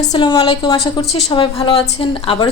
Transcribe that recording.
আসসালামু আলাইকুম, আশা করছি সবাই ভালো আছেন। আবার।